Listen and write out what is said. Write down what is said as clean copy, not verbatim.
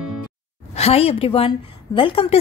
Hi everyone, welcome to.